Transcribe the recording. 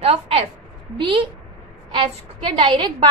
Of F, B F के direct.